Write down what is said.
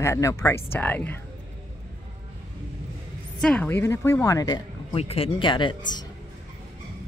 Had no price tag. So even if we wanted it, we couldn't get it.